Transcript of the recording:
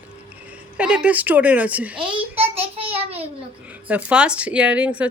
এটা একটা স্টোনের আছে। এইটা দেখেই আমি এগুলো কিনেছি। First earrings.